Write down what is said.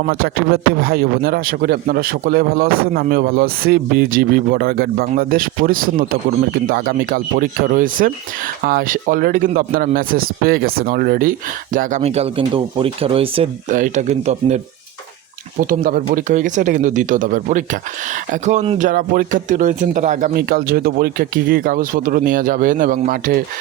আমার চাকরি প্রার্থী ভাই ও বোনেরা, আশা করি আপনারা সকলে ভালো আছেন, আমিও ভালো আছি। BGB border guard Bangladesh পরিচ্ছন্নতা কর্মীর কিন্তু আগামীকাল পরীক্ষা রয়েছে। আর অলরেডি কিন্তু আপনারা মেসেজ পেয়ে গেছেন অলরেডি যে আগামীকাল কিন্তু পরীক্ষা রয়েছে। এটা কিন্তু আপনার প্রথম ধাপের পরীক্ষা হয়ে গেছে, এটা কিন্তু দ্বিতীয় ধাপের পরীক্ষা। এখন যারা পরীক্ষার্থী রয়েছেন তারা আগামীকাল যেহেতু পরীক্ষা, কী কী কাগজপত্র নিয়ে যাবেন এবং মাঠে